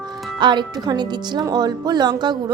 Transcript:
আর একটুখানি দিচ্ছিলাম অল্প লঙ্কা গুঁড়ো।